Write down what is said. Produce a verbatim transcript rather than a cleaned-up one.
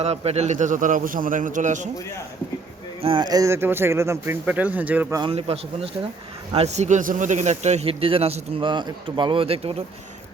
যারা প্যাটেল নিতে চাও তারা অবশ্যই আমাদের এখানে চলে আসো। হ্যাঁ, এই যে দেখতে পাচ্ছ, এগুলো একদম প্রিন্ট প্যাটেল, যেগুলো প্রায় অনলি পাঁচশো পঞ্চাশ টাকা। আর সিকোয়েন্সের মধ্যে কিন্তু একটা হিট ডিজাইন আছে, তোমরা একটু ভালোভাবে দেখতে পারো।